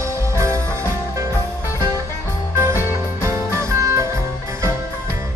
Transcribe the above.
(no speech)